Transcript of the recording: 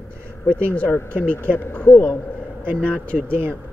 where things can be kept cool and not too damp.